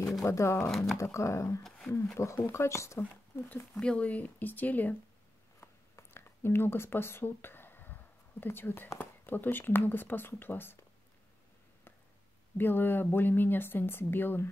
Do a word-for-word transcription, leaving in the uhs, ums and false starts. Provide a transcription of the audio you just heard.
Вода, она такая, ну, плохого качества. Вот тут белые изделия немного спасут. Вот эти вот платочки немного спасут вас. Белое более-менее останется белым.